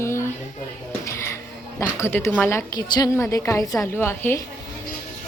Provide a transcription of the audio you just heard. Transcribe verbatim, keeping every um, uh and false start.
दाखवते तुम्हाला किचनमध्ये काय चालू आहे.